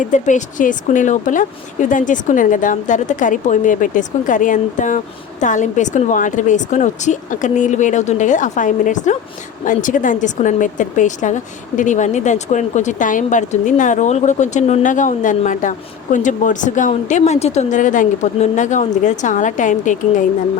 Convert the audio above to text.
ఇద్దరు పేస్ట్ చేసుకునే లోపల ఇవి దంచేసుకున్నాను కదా. తర్వాత కర్రీ పొయ్యి మీద పెట్టేసుకుని కర్రీ అంతా తాలింపు వేసుకొని వాటర్ వేసుకొని వచ్చి అక్కడ నీళ్ళు వేడవుతుంటాయి కదా, ఆ 5 మినిట్స్లో మంచిగా దంచేసుకున్నాను మెత్తటి పేస్ట్ లాగా. అంటే ఇవన్నీ దంచుకోవడానికి కొంచెం టైం పడుతుంది. నా రోల్ కూడా కొంచెం నున్నగా ఉందన్నమాట. కొంచెం బొడుసుగా ఉంటే మంచిగా తొందరగా దంగిపోతుంది. నున్నగా ఉంది కదా, చాలా టైం టేకింగ్ అయిందనమాట.